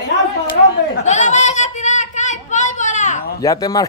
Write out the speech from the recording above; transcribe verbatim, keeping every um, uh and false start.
No la vayan a tirar acá, hay pólvora. Ya te marqué.